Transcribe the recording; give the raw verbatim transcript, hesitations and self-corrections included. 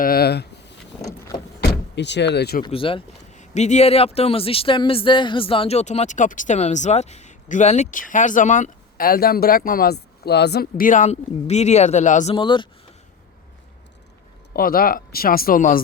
Ee, İçeride çok güzel. Bir diğer yaptığımız işlemimizde hızlanıcı otomatik kapı kilitlememiz var. Güvenlik her zaman elden bırakmamak lazım. Bir an bir yerde lazım olur. O da şanslı olmaz.